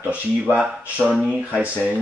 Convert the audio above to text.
Toshiba, Sony, Hisense.